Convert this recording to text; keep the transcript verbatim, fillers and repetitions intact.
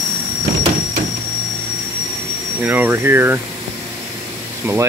And over here, my